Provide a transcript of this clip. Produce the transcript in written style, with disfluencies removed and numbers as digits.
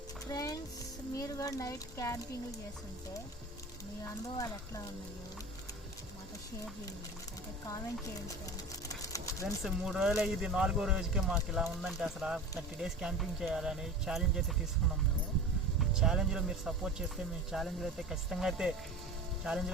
Friends, మీరు కూడా night camping చేస్తుంటే మీ అనుభవాలు ఎట్లా ఉన్నాయో మాతో షేర్ చేయండి, అంటే కామెంట్ చేయండి ఫ్రెండ్స్. ఫ్రెండ్స్, 3 రోజులు ఇది నాలుగో రోజుకే మాకు ఇలా ఉందంటే అసలు 30 డేస్ క్యాంపింగ్ చేయాలని ఛాలెంజ్ అయితే తీసుకున్నాం మేము. ఛాలెంజ్లో మీరు సపోర్ట్ చేస్తే మేము ఛాలెంజ్లో అయితే ఖచ్చితంగా అయితే ఛాలెంజ్లో.